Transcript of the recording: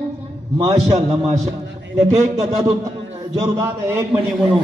माशाअल्लाह माशाअल्लाह। लेके गदा तो जरूर एक मनी।